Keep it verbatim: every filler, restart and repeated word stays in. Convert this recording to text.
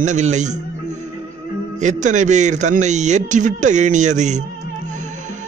எண்ணவில்லை. எத்தனை பேர் தன்னை ஏற்றிவிட்ட ஏணியது.